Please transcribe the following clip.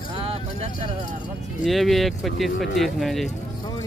ये भी 1.25 25 में जी।